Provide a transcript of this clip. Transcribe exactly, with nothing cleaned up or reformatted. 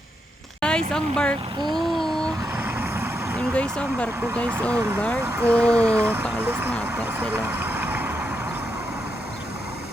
Guys, ang barko. Yun guys, ang barko guys, oh, ang barko. Paalis na ata sila.